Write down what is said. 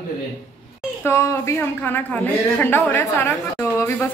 तो अभी हम खाना खा लें, ठंडा हो रहा है सारा कुछ, तो अभी बस।